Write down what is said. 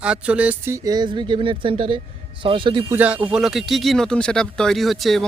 আজ চলে এসেছি এএসবি ক্যাবিনেট সেন্টারে। সরস্বতী পূজা উপলক্ষে কী কী নতুন সেট তৈরি হচ্ছে এবং